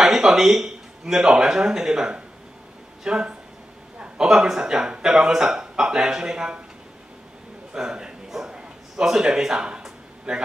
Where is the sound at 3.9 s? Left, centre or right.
Right.